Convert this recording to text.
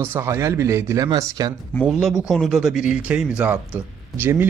Hayal bile edilemezken Molla bu konuda da bir ilke imza attı. Cemil.